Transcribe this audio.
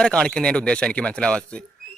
കാണിക്കുന്നതിന്റെ ഉദ്ദേശം എനിക്ക് മനസ്സിലാവാത്തത്.